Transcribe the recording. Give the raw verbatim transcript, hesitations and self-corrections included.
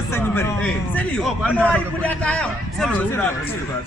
Sañi bari. Sérieux? O ko anndaa. Ono wawi buɗe ataya. Sérieux, sérieux, sérieux.